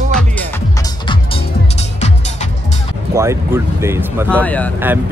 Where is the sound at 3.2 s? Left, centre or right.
Centre.